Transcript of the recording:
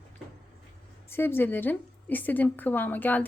Sebzelerim istediğim kıvama geldi.